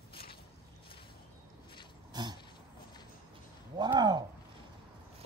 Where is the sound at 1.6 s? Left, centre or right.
Centre.